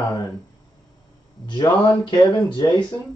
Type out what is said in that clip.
John, Kevin, Jason.